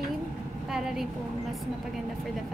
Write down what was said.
Para rin po mas mapaganda for the